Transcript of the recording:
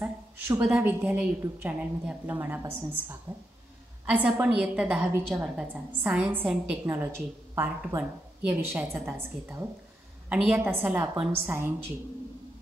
शुभदा विद्यालय यूट्यूब चॅनलमध्ये आपलं मनापासून स्वागत. आज आपण इयत्ता 10वीच्या वर्गाचा science and technology part 1 या विषयाचा तास घेत आहोत आणि या तासाला आपण सायन्सची.